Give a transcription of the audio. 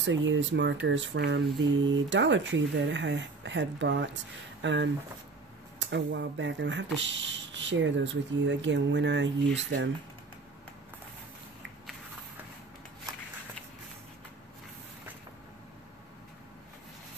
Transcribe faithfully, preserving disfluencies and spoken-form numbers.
Also use markers from the Dollar Tree that I had bought um, a while back, and I'll have to sh share those with you again when I use them.